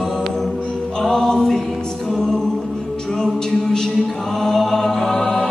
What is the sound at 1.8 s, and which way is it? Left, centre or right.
A capella, centre.